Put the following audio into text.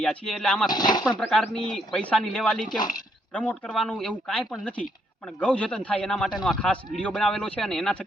રહ્યા છીએ. એટલે આમાં કોઈ પણ પ્રકારની પૈસાની લેવાલી કે પ્રમોટ કરવાનું એવું કાંઈ પણ નથી, પણ ગૌ જતન થાય એના માટેનો આ ખાસ વિડીયો બનાવેલો છે અને એના થકી.